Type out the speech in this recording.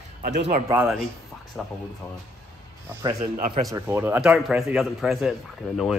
I do it to my brother and he fucks it up all the time. I press it, I press the recorder. I don't press it, he doesn't press it. It's fucking annoying.